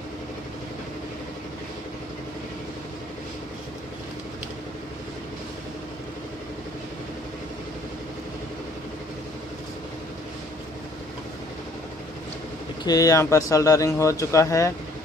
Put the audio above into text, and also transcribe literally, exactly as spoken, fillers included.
देखिए यहाँ पर सोल्डरिंग हो चुका है।